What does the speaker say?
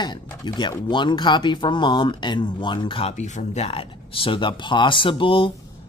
You get one copy from mom and one copy from dad. So the possible